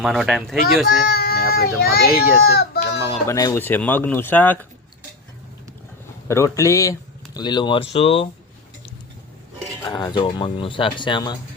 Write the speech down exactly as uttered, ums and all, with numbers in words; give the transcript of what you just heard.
જમવાનો ટાઈમ થઈ ગયો છે ને આપણે જમવા બેસી ગયા છે. જમવામાં બનાવ્યું છે મગનું શાક, રોટલી, લીલું મરચું. હા, જો મગનું શાક છે આમાં.